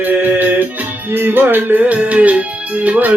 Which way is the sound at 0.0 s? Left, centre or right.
Right.